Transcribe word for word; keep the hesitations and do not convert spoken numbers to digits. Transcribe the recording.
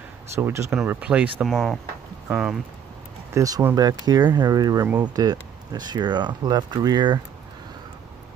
So we're just gonna replace them all. Um, this one back here, I already removed it. This your uh, left rear.